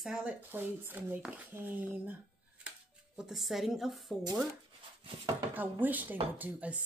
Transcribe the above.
Salad plates, and they came with a setting of 4. I wish they would do a